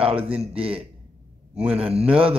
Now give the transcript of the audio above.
in debt when another